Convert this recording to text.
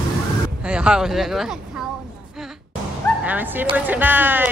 Hey, hot was it? Having seafood tonight.